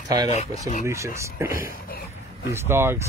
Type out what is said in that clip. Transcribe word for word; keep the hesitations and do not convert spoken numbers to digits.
Tied up with some leashes. These dogs.